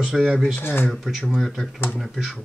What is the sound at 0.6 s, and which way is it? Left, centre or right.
Speech, left.